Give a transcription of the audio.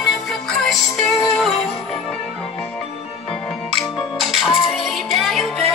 If I crush the room, I dare you.